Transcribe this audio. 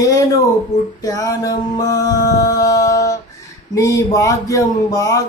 నేను పుట్టానమ్మా, నీ భాగ్యం బాగు.